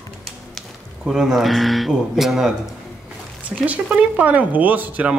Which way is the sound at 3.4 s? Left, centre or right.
Right.